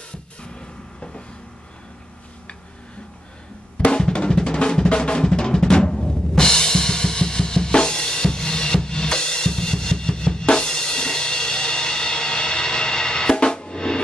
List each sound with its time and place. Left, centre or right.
0.4 s music: left
3.9 s drum: left